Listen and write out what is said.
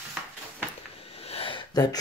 The